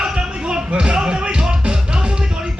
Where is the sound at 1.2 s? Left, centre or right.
Right.